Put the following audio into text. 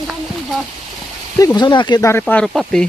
Di ko basta nakita, nareparo pati.